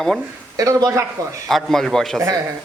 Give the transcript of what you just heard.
কেমন? এটার বয়স 8 মাস। 8 মাস বয়স আছে। হ্যাঁ।